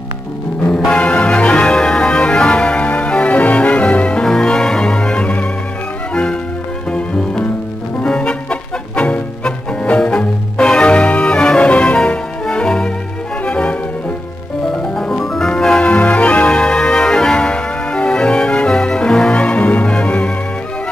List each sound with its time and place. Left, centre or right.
0.7 s music: centre
6.9 s music: centre
14.8 s music: centre
15.8 s organ: left